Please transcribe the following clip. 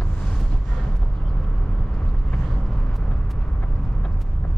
(no speech)